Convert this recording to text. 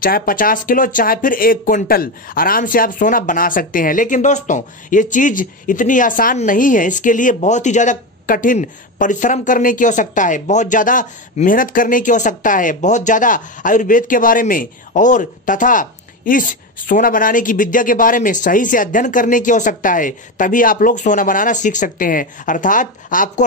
चाहे 50 किलो चाहे फिर 1 क्विंटल, आराम से आप सोना बना सकते हैं। लेकिन दोस्तों ये चीज इतनी आसान नहीं है, इसके लिए बहुत ही ज्यादा कठिन परिश्रम करने की आवश्यकता है, बहुत ज्यादा मेहनत करने की आवश्यकता है, बहुत ज्यादा आयुर्वेद के बारे में और तथा इस सोना बनाने की विद्या के बारे में सही से अध्ययन करने की आवश्यकता है, तभी आप लोग सोना बनाना सीख सकते हैं। अर्थात आपको।